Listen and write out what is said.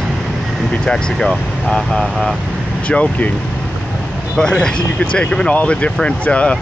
In Bitexco. Ha ha ha. Joking. But you could take them in all the different